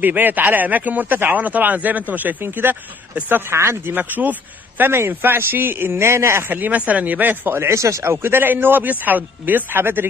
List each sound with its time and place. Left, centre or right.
0.0 s speech: right
6.5 s speech: right